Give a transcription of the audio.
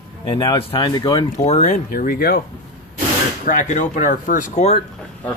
And now it's time to go ahead and pour her in. Here we go. We're cracking open our first quart, our